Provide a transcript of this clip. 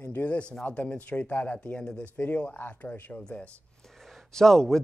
And do this, and I'll demonstrate that at the end of this video after I show this. So with